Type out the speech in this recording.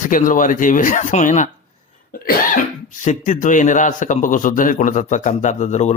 కేంద్ర వారిచే విరచితమైన శక్తిద్వయ నిరాసకంపకు శుద్ధ నిర్గుణతత్వ కందార్థ దరువుల.